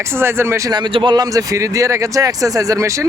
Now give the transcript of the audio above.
এক্সারসাইজের machine, আমি যে বললাম যে ফ্রি দিয়ে রেখেছে এক্সারসাইজের মেশিন।